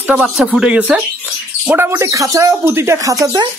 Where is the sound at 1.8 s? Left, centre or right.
Right.